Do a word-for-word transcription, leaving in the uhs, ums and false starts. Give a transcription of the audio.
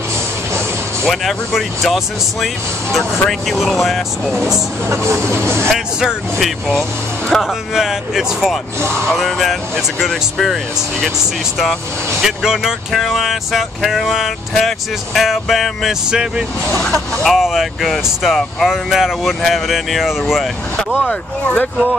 When everybody doesn't sleep, they're cranky little assholes. And certain people. Other than that, it's fun. Other than that, it's a good experience. You get to see stuff. You get to go to North Carolina, South Carolina, Texas, Alabama, Mississippi. All that good stuff. Other than that, I wouldn't have it any other way. Lord, Nick Lord.